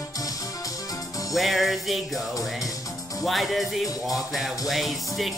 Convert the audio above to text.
Where is he going? Why does he walk that way? Stick.